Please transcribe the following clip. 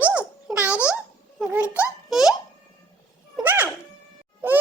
বাইরে ঘুরতে? হুম, বল।